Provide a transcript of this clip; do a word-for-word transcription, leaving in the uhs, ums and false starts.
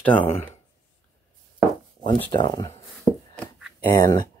Stone, one stone, and